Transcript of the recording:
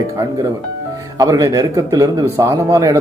காண்கிறவர். அவர்களை நெருக்கத்திலிருந்து விசாலமான